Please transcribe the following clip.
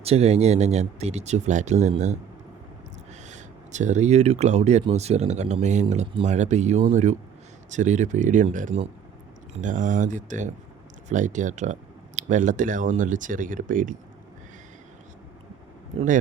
ഉച്ച കഴിഞ്ഞ് തന്നെ ഞാൻ തിരിച്ചു ഫ്ലാറ്റിൽ നിന്ന്. ചെറിയൊരു ക്ലൗഡി അറ്റ്മോസ്ഫിയറാണ് കണ്ടോ, മേഘങ്ങളും മഴ പെയ്യുമോയെന്നൊരു ചെറിയൊരു പേടിയുണ്ടായിരുന്നു. എന്റെ ആദ്യത്തെ ഫ്ലൈറ്റ് യാത്ര വെള്ളത്തിലാവുമെന്നുള്ള ചെറിയൊരു പേടി. ഇവിടെ.